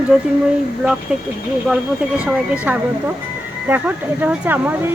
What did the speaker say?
জ্যোতির্ময়ী blog থেকে গল্প থেকে সবাইকে স্বাগত। দেখো, এটা হচ্ছে আমাদের।